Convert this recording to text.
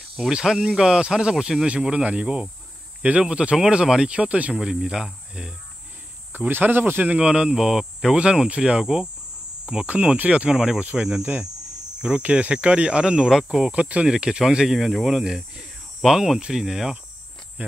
우리 산과 산에서 볼 수 있는 식물은 아니고 예전부터 정원에서 많이 키웠던 식물입니다. 예. 그 우리 산에서 볼 수 있는 거는 뭐 백운산 원추리하고 뭐 큰 원추리 같은 걸 많이 볼 수가 있는데, 이렇게 색깔이 알은 노랗고 겉은 이렇게 주황색이면 요거는 예, 왕원추리네요. 예,